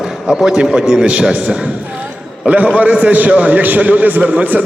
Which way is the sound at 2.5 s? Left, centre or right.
Right.